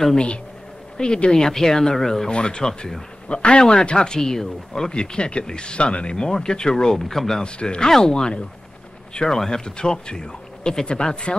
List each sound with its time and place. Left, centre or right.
0.9 s speech: left
2.3 s speech: left
2.6 s speech: centre
3.3 s speech: left
4.2 s speech: centre
7.4 s speech: left